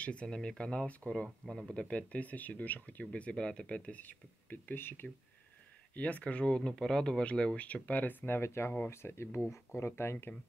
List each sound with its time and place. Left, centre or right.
0.0 s speech: centre; by 5.0 s left
5.9 s speech: left
8.4 s speech: left